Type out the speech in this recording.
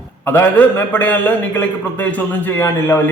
അതായത് മേപ്പടിയാനില് നിഖിലയ്ക്ക് പ്രത്യേകിച്ച് ഒന്നും ചെയ്യാനില്ല, വലിയ